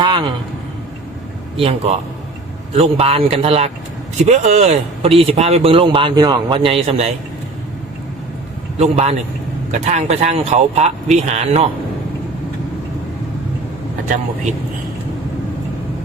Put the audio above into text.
ทาง เอียงเกาะ โรงพยาบาลกันทะลักสิไปพอดีสิพาไปเบิ่งโรงพยาบาลพี่น้องวัดใหญ่สำใด โรงพยาบาลนี่กระทางไปทางเขาพระวิหารเนาะ ถ้าจำบ่ผิด